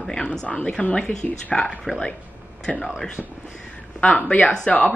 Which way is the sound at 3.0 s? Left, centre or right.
Centre.